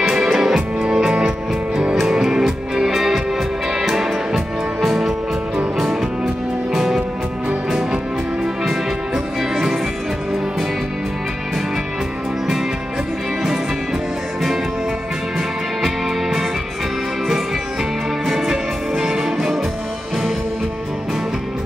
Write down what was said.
Know you're in the sun. I know you're close to everyone. Sometimes it's like you don't have a hold on me.